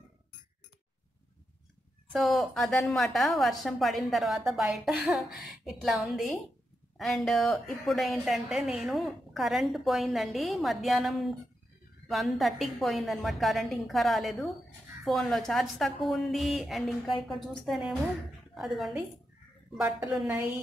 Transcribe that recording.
So అదనమాట, వర్షం పడిన తర్వాత బయట ఇట్లా ఉంది. అండ్ ఇప్పుడు ఏంటంటే నేను కరెంట్ పోయిందండి, మధ్యాహ్నం 1:30కి పోయిందనమాట కరెంట్, ఇంకా రాలేదు. ఫోన్లో ఛార్జ్ తక్కువ ఉంది. అండ్ ఇంకా ఇక్కడ చూస్తేనేమో అదిగోండి బట్టలు ఉన్నాయి.